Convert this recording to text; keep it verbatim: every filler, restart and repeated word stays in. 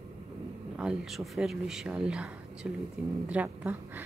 Al șoferului și al celui din dreapta.